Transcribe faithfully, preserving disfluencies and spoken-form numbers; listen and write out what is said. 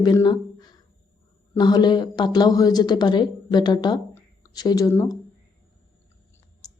না, নাহলে পাতলাও হয়ে যেতে পারে ব্যাটারটা, সেই জন্য।